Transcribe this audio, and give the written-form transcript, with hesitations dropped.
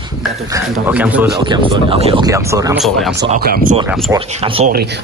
Okay, I'm sorry. Okay, I'm sorry. Okay, I'm sorry. I'm sorry. I'm sorry. Okay, I'm sorry. I'm sorry. I'm sorry.